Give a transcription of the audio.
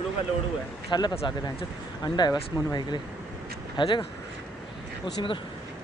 का लोडू है। थैला फंसा दे बहन, अंडा है बस मोनू भाई के लिए, है जगह उसी में तो।